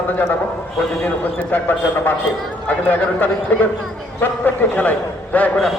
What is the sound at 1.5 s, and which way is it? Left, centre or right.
A man's voice, left.